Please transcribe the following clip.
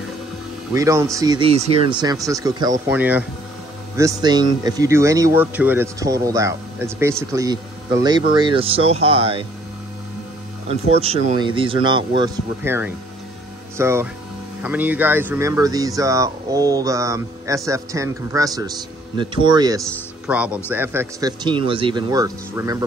We don't see these here in San Francisco, California. This thing, if you do any work to it, it's totaled out. It's basically, the labor rate is so high, unfortunately, these are not worth repairing. So how many of you guys remember these old SF10 compressors? Notorious problems. The FX15 was even worse. Remember